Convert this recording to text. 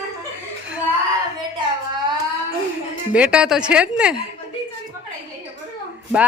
વાહ બેટા વાહ. બેટા તો છે જ ને. બા.